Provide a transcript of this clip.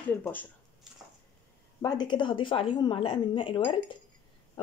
للبشرة. بعد كده هضيف عليهم معلقة من ماء الورد.